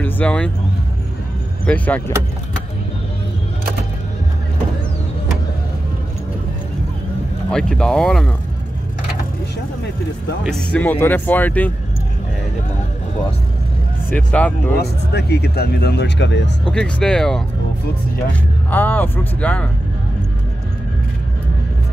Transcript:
Hein? Vou fechar aqui, ó. Olha que da hora, meu. Bicho anda meio tristão, né? Esse motor é forte, hein? É, ele é bom, eu gosto. Você tá doido. Eu gosto disso daqui que tá me dando dor de cabeça. O que que isso daí é, ó? O fluxo de ar. Ah, o fluxo de ar, mano.